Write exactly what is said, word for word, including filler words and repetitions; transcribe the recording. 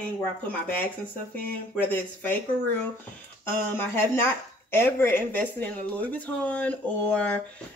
Where I put my bags and stuff in, whether it's fake or real. Um, I have not ever invested in a Louis Vuitton or